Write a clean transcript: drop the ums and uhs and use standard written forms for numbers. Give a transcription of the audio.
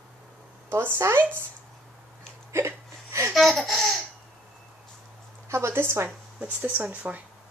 Both sides? How about this one? What's this one for?